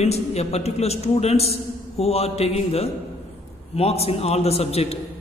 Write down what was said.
Means a particular students who are taking the marks in all the subject.